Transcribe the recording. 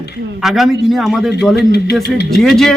আগামী দিনে আমাদের দলের নির্দেশে যে যে